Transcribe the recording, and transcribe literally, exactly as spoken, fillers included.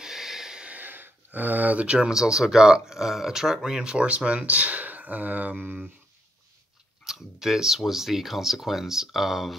Uh, the Germans also got uh, a truck reinforcement. Um, this was the consequence of